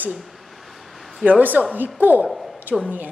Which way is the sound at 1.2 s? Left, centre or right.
Right.